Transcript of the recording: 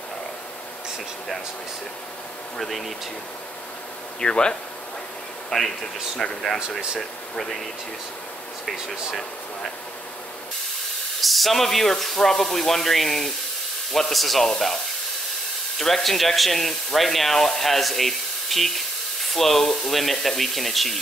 Cinch them down so they sit where they need to. Your what? I need to just snug them down so they sit where they need to, so the spacers sit flat. Some of you are probably wondering what this is all about. Direct injection right now has a peak flow limit that we can achieve.